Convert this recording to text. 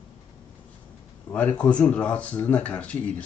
Varikozun rahatsızlığına karşı iyidir.